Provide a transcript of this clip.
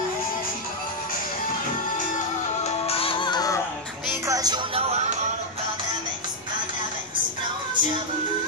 Because you know I'm all about that bass, no trouble.